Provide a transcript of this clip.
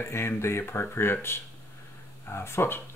And the appropriate foot.